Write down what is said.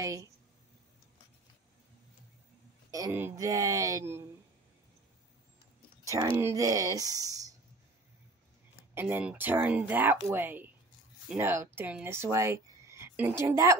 And then turn this, and then turn that way. No, turn this way, and then turn that